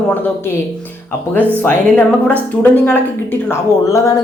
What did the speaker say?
പോണത്. ഓക്കെ, അപ്പോൾ ഫൈനലി നമുക്കിവിടെ സ്റ്റുഡൻറ്റുകളൊക്കെ കിട്ടിയിട്ടുണ്ട്. അപ്പോൾ ഉള്ളതാണ്.